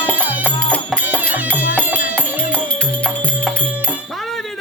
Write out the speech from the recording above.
பலவித.